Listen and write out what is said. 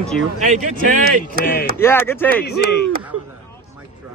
Thank you. Hey, good take. Yeah, good take. Easy.